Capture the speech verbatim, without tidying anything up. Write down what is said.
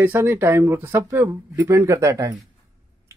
ऐसा नहीं टाइम होता, सब पे डिपेंड करता है टाइम।